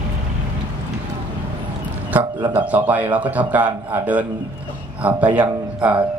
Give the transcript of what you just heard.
ครับลำดับต่อไปเราก็ทำการเดิน ไปยัง